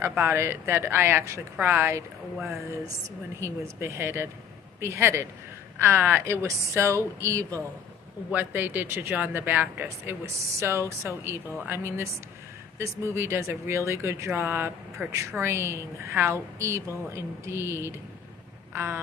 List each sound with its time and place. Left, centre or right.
0.0 s a woman's voice: right
3.3 s a woman's voice: right
8.3 s speech: right
9.8 s a woman's voice: right
18.7 s vehicle: right